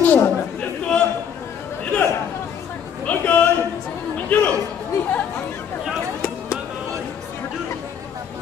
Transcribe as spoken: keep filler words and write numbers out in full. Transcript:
Siswa tidak sebagai penjuru.